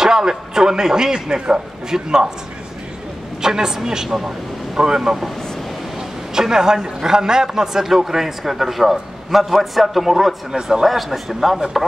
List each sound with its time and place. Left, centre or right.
0.0 s a man's voice: centre
3.4 s a man's voice: centre
10.5 s a man's voice: centre
10.9 s speech: centre